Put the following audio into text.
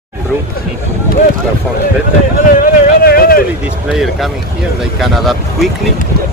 Improve, need to perform better. Hopefully this player coming here, they can adapt quickly.